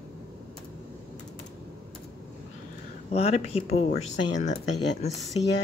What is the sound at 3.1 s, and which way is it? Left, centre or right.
Speech, left.